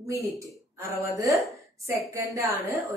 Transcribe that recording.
Minute. 60 second ആണ്.